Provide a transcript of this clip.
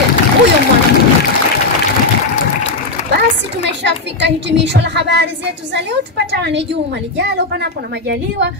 Huyo mwanamke. Basi tumeshafika hitimisho la habari zetu za leo. Tupatane juma lijalo, panapo na majaliwa.